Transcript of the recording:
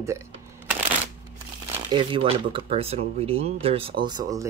If you want to book a personal reading, there's also a link.